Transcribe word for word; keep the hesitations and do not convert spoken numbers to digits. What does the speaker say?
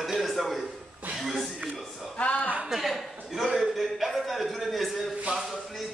Then they say, you will see it yourself. You know, they, they, every time they do that, they say, Pastor, please.